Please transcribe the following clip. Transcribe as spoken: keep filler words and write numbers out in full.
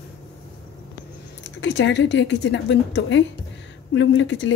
Okey, cara dia kita nak bentuk eh. Mula-mula kita